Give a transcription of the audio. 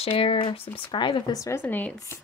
Share, subscribe if this resonates.